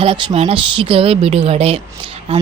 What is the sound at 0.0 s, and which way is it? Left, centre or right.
Speech, centre.